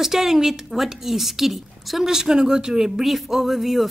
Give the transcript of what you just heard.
Starting with what is Skidee. So I'm just going to go through a brief overview of